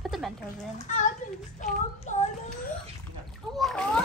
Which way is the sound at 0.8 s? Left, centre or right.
Left.